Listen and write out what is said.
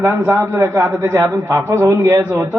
सांगितलं का आता त्याच्या हातून फापस होऊन घ्यायचं होतं.